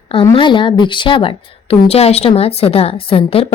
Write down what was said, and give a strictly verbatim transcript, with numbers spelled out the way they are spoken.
आम्हाला भिक्षा वाढ. तुमच्या आश्रमात सदा संतर्पण.